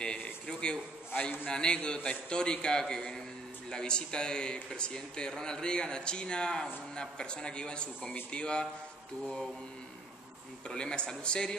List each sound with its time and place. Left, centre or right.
0.5 s a sound: centre
1.5 s speech: centre
10.7 s speech: centre